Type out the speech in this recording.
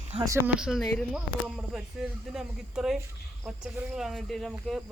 ആശംസകൾ നേരുന്നു. അപ്പോൾ നമ്മുടെ പരിസരത്തിന് നമുക്ക് ഇത്രയും പച്ചക്കറികളാണ് കിട്ടിയത്. നമുക്ക്.